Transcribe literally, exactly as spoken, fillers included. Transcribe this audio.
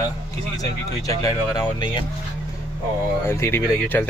किसी किस्म की कोई चेक लाइट वगैरह और नहीं है, और L C D भी लगी। चलते।